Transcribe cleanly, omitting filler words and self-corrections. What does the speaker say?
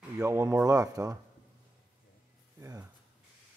You got one more left, huh? Yeah.